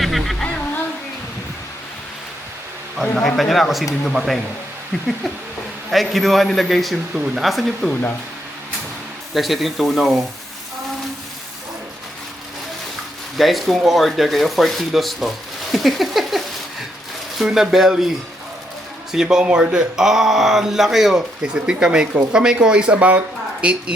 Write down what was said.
I'm hungry. Oh, nakita niyo na kung sino yung dumating. Ay, kinuha nila guys yung tuna. Asan yung tuna? Guys, ito yung tuna oh. Guys, kung o-order kayo, 4 kilos to. Tuna belly. Sige ba umorder? Ah, ang laki oh. Kasi ito yung kamay ko. Kamay ko is about 8.